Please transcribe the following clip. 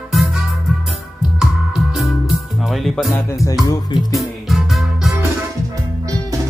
Okay, lipat natin sa U15A.